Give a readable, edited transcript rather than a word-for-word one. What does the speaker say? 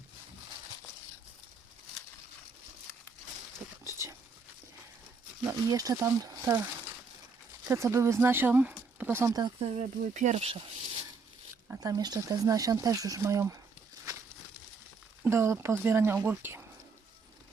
Zobaczcie. No i jeszcze tam te, co były z nasion, bo to są te, które były pierwsze. A tam jeszcze te z nasion też już mają do pozbierania ogórki.